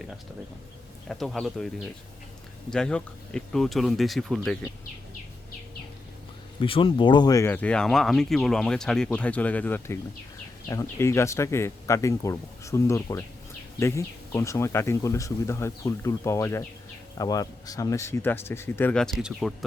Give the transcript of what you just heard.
গাছটা দেখুন এত ভালো তৈরি হয়েছে। যাই হোক, একটু চলুন দেশি ফুল দেখে। ভীষণ বড় হয়ে গেছে, আমি কি বলবো, আমাকে ছাড়িয়ে কোথায় চলে গেছে তার ঠিক নেই। এখন এই গাছটাকে কাটিং করব সুন্দর করে, দেখি কোন সময় কাটিং করলে সুবিধা হয়, ফুল টুল পাওয়া যায়। আবার সামনে শীত আসছে, শীতের গাছ কিছু করতে।